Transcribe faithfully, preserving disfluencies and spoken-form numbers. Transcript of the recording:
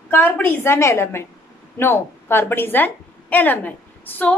Carbon is an element. No, carbon is an element. So